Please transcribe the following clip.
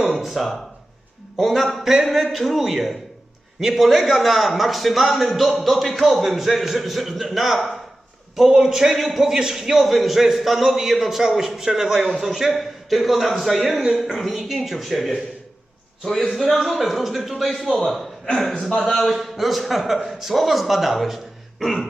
Ona penetruje. Nie polega na maksymalnym dotykowym, że na połączeniu powierzchniowym, że stanowi jedną całość przelewającą się, tylko na wzajemnym wniknięciu w siebie. Co jest wyrażone w różnych tutaj słowach. Zbadałeś, no, słowo zbadałeś.